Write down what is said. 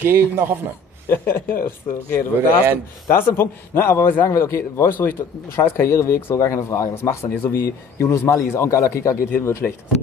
Gehe nach Hoffenheim. Ja, okay, da hast du einen Punkt. Ne, aber was ich sagen will, okay, Wolfsburg, scheiß Karriereweg, so gar keine Frage. Das machst du nicht. So wie Yunus Malli, ist auch ein geiler Kicker, geht hin, wird schlecht.